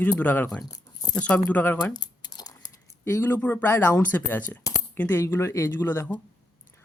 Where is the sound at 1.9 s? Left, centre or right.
Left.